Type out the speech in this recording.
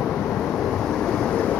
(no speech)